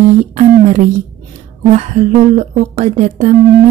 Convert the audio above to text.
amri wahlul 'uqdatam.